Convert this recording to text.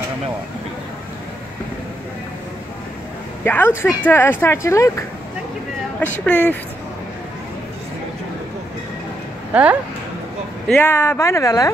Caramella. Je outfit staat je leuk. Dankjewel. Alsjeblieft. Huh? Ja, bijna wel hè?